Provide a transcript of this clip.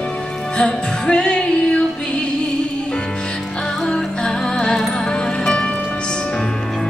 I pray you'll be our eyes.